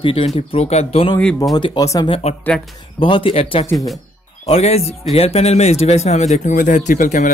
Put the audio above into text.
P20 Pro का, दोनों ही बहुत ही औसम है और ट्रैक बहुत ही अट्रैक्टिव है। और guys rear panel में इस डिवाइस में हमें देखने को मिलता है ट्रिपल कैमरा।